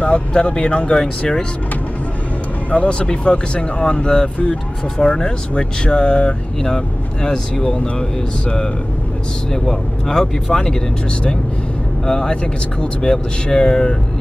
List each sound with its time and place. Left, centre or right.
0.0 s speech: left
2.7 s speech: left
9.5 s speech: centre
12.1 s speech: centre